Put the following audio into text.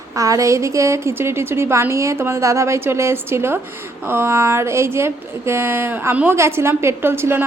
আর এইদিকে খিচুড়ি টিচুড়ি বানিয়ে তোমাদের দাদাভাই চলে এসেছিলো। আর এই যে আমিও গেছিলাম, পেট্রোল ছিল না।